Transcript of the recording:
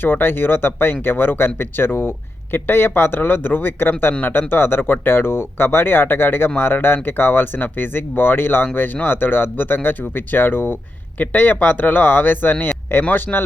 చోట హీరో తప్ప ఇంకెవ్వరూ కనిపించరు. కిట్టయ్య పాత్రలో ధ్రువ్ విక్రమ్ తన నటనతో అదరగొట్టాడు. కబడ్డీ ఆటగాడిగా మారడానికి కావాల్సిన ఫిజిక్, బాడీ లాంగ్వేజ్ను అతడు అద్భుతంగా చూపించాడు. కిట్టయ్య పాత్రలో ఆవేశాన్ని, ఎమోషనల్.